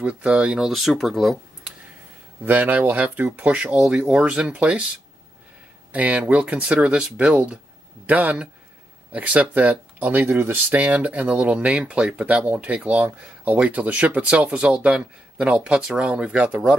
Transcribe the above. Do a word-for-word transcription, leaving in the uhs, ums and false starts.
With, uh, you know, the super glue. Then I will have to push all the oars in place, and we'll consider this build done, except that I'll need to do the stand and the little nameplate, but that won't take long. I'll wait till the ship itself is all done, then I'll putz around. We've got the rudder.